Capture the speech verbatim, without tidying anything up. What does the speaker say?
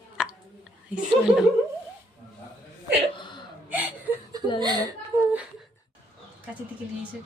কাছে থেকে নিয়ে এসে।